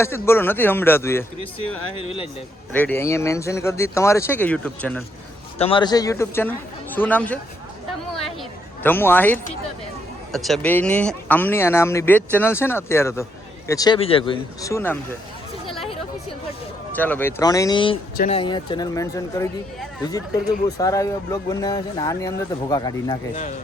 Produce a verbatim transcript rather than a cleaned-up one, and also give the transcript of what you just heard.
વ્યવસ્થિત બોલો, નથી સંભળાતું એ. Krishiv Ahir village life. Ready, અહીંયા મેન્શન કરી દી. તમારે છે કે યુટ્યુબ ચેનલ? તમારે છે યુટ્યુબ ચેનલ? શું નામ છે? ધમુ આહિર. ધમુ આહિર. સિત્તોતેર. અચ્છા, બેની આમની અને આમની બે જ ચેનલ છે ને અત્યારે તો, કે છે બીજા કોઈની? શું નામ છે? Sujal Ahir official photo. ચાલો ભાઈ, ત્રણેયની છે ને અહીંયા ચેનલ મેન્શન કરી દી, વિઝિટ કરજો. બહુ સારા એવા બ્લોગ બનાવ્યા છે ને આની અંદર તો ભૂકા કાઢી નાખે.